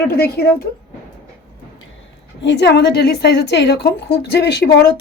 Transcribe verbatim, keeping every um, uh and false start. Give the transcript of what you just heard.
একটু দেখিয়ে দাও তো। এই যে আমাদের ডেলি সাইজ হচ্ছে এইরকম, খুব যে বেশি বড়।